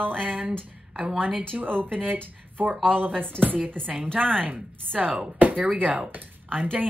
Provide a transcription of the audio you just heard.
And I wanted to open it for all of us to see at the same time. So here we go. I'm Diane.